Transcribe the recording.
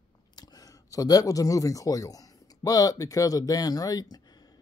So that was a moving coil. But because of Dan Wright,